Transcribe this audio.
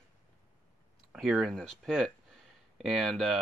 here in this pit. And